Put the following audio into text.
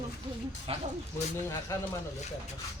10,000 หักค่าน้ำมันเหลือ8,000